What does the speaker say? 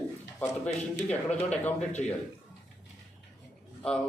కొత్త పేషెంట్కి ఎక్కడో చోట అకామిడేట్ చేయాలి.